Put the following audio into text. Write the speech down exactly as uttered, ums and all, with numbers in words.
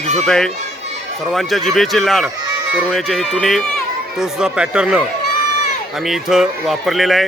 दिसत आहे. सर्वांच्या जिभेचे लाड पुरवण्याच्या हेतूने तो सुद्धा पॅटर्न आम्ही इथं वापरलेला आहे.